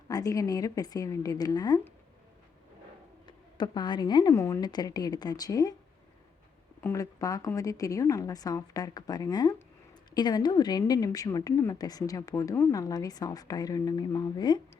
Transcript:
அதிக நேரம் பிசைய வேண்டியதில்லை. இப்போ பாருங்கள், நம்ம ஒன்று திரட்டி எடுத்தாச்சு. உங்களுக்கு பார்க்கும்போதே தெரியும் நல்லா சாஃப்டாக இருக்குது பாருங்கள். இதை வந்து ஒரு 2 நிமிஷம் மட்டும் நம்ம பிசைஞ்சால் போதும், நல்லாவே சாஃப்டாயிரும் இன்னுமே மாவு.